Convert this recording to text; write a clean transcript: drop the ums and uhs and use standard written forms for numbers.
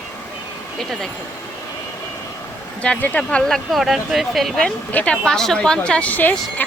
এটা দেখেন, যার যেটা ভালো লাগবে অর্ডার করে ফেলবেন। এটা 550 শেষ।